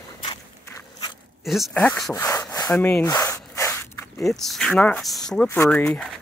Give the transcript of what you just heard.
is excellent. I mean, it's not slippery.